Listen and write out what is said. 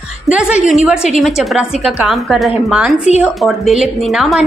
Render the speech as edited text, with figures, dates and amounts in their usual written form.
दरअसल यूनिवर्सिटी में चपरासी का काम कर रहे मानसिंह और दिलीप नीनामा।